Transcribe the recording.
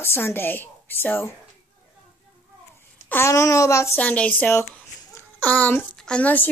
Sunday. So, I don't know about Sunday, so, unless